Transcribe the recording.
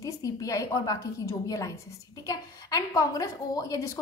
थी सीपीआई और बाकी की जो भी अलायंसेस थी, ठीक है। एंड कांग्रेस ओ या जिसको